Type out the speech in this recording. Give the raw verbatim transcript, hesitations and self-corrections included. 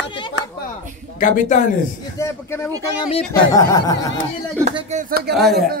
Capitanes. ¿Y ustedes por qué me buscan a mí, pues? Tranquila, yo sé que soy guerrero, pero...